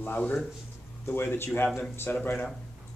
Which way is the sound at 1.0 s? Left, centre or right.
Left.